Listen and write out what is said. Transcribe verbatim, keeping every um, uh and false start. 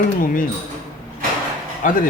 놈이 아들이.